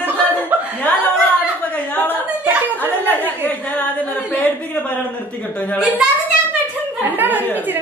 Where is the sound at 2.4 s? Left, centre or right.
Right.